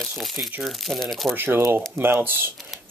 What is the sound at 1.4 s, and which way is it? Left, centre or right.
Speech, right.